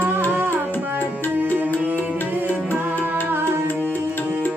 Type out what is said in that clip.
पद निर्वाणी।